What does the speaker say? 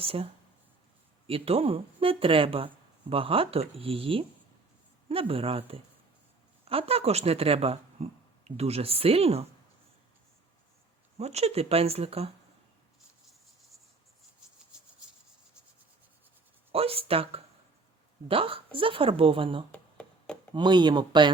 І тому не треба багато її набирати. А також не треба дуже сильно мочити пензлика. Ось так. Дах зафарбовано. Миємо пензлик.